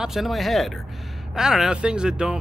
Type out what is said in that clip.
Pops into my head, or I don't know, things that don't